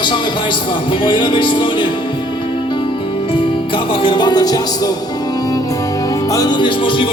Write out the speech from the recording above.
Zapraszamy Państwa po mojej lewej stronie. Kawa, herbata, ciasto, ale również możliwość.